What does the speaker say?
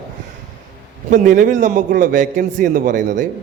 ഇപ്പം നിലവിൽ നമുക്കുള്ള വേക്കൻസി എന്ന് പറയുന്നത്